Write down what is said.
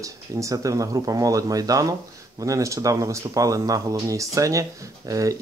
Ініціативна група «Молодь Майдану». Вони нещодавно виступали на головній сцені.